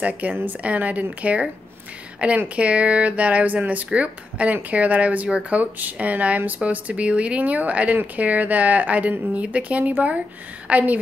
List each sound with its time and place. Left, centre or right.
0.0 s speech: right